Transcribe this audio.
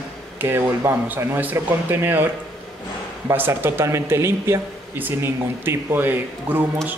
Que devolvamos a nuestro contenedor va a estar totalmente limpia y sin ningún tipo de grumos.